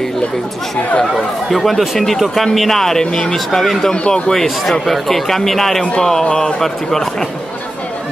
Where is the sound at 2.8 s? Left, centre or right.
Centre.